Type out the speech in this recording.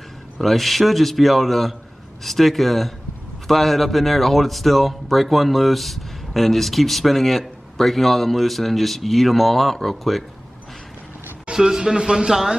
But I should just be able to stick a flathead up in there to hold it still, break one loose, and then just keep spinning it, breaking all of them loose, and then just yeet them all out real quick. So this has been a fun time.